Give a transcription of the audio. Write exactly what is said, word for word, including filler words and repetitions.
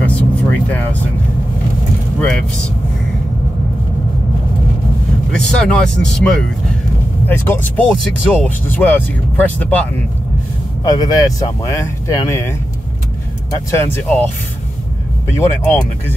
Sort of three thousand revs. But it's so nice and smooth. It's got sports exhaust as well, so you can press the button over there somewhere, down here. That turns it off, but you want it on because